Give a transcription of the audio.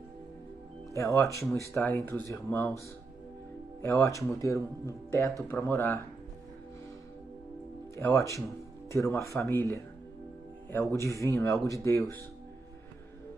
É ótimo estar entre os irmãos. É ótimo ter um teto para morar. É ótimo ter uma família. É algo divino, é algo de Deus.